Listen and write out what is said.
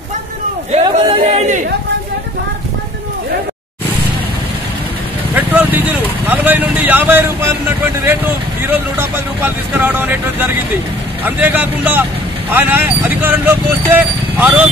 Petrol diesel 40 నుండి 50 రూపాయలు ఉన్నటువంటి రేటు ఈ రోజు 110 రూపాయలు తీసుకురావడం అనేటువంటి జరిగింది. అంతేకాకుండా ఆయన అధికారంలోకి వస్తే ఆ రోజు.